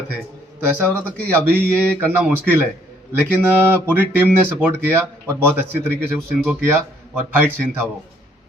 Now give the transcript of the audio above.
थे, तो ऐसा हो रहा था कि अभी ये करना मुश्किल है, लेकिन पूरी टीम ने सपोर्ट किया और बहुत अच्छी तरीके से उस सीन को किया और फाइट सीन था वो।